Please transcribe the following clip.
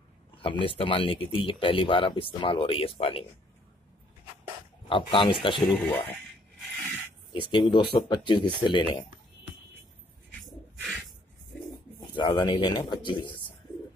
हमने इस्तेमाल नहीं की थी, ये पहली बार अब इस्तेमाल हो रही है इस पानी में। अब काम इसका शुरू हुआ है। इसके भी दोस्तों 25 हिस्से लेने हैं, ज़्यादा नहीं लेने, 25 हिस्से।